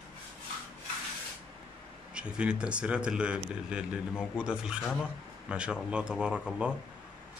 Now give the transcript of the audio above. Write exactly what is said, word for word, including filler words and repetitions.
شايفين التأثيرات اللي, اللي, اللي موجودة في الخامة، ما شاء الله تبارك الله.